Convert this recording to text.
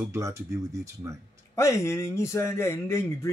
Glad to be with you tonight. Ɔyɛ hɛn enyisɔ dɛ ndɛ ewimbir.